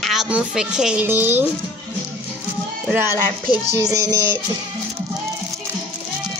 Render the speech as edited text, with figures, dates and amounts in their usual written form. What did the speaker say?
Album for Kayleen with all our pictures in it.